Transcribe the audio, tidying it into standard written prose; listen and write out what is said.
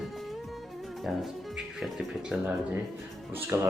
Yəni keyfiyyətli petlələrdir. Ruskalar.